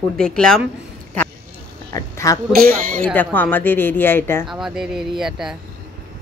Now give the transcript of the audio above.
দেখলাম। আর ঠাকুরের এই দেখো আমাদের এরিয়া, এটা আমাদের এরিয়াটা।